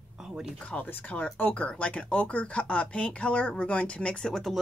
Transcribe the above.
Oh, what do you call this color? Ochre, like an ochre paint color. We're going to mix it with a